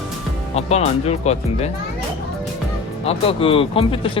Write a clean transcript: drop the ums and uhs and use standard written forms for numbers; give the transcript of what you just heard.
아빠는 안 좋을 것 같은데? 아까 그 컴퓨터.